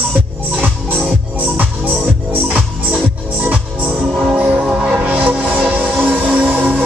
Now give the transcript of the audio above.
(no speech)